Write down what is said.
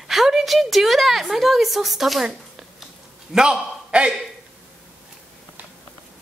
How did you do that? My dog is so stubborn. No! Hey!